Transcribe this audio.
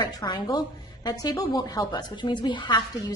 Right triangle, that table won't help us, which means we have to use